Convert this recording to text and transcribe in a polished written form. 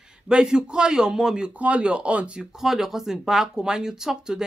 But if you call your mom, you call your aunt, you call your cousin back home and you talk to them.